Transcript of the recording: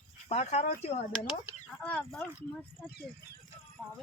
પાક સારો થયો હા બેન હો. હા, બહુ મસ્ત છે. હવે.